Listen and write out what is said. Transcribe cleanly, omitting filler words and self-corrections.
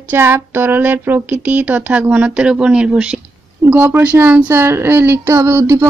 চাপ তরলের প্রকৃতি তথা ঘনত্বের উপর নির্ভরশীল। গ প্রশ্নের আনসার লিখতে হবে, উদ্দীপক।